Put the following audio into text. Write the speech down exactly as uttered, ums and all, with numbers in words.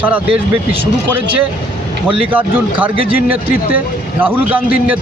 সারা দেশব্যাপী শুরু করেছে মল্লিকার্জুন খার্গেজির নেতৃত্বে, রাহুল গান্ধীর নেতৃত্বে।